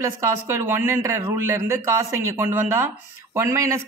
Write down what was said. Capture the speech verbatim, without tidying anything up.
Plus cos square ஒன்னுன்ற ரூல்லேருந்து காசு இங்கே கொண்டு வந்தால் ஒன் மைனஸ்.